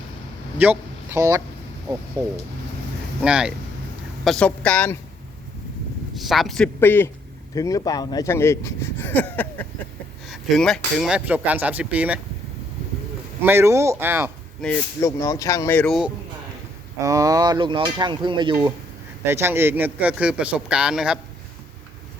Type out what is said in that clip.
ยกถอด โอ้โห ง่าย ประสบการณ์ 30 ปีถึงหรือเปล่าไหนช่างเอก ถึงไหมถึงไหมประสบการณ์ 30 ปีไหมไม่รู้อ้าวนี่ลูกน้องช่างไม่รู้อ๋อลูกน้องช่างเพิ่งมาอยู่ แต่ช่างเอกเนี่ยก็คือประสบการณ์นะครับ